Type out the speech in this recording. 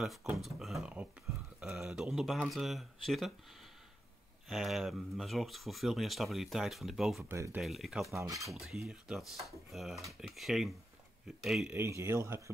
Komt op de onderbaan te zitten. Maar zorgt voor veel meer stabiliteit van de bovendelen. Ik had namelijk bijvoorbeeld hier dat ik geen één geheel heb.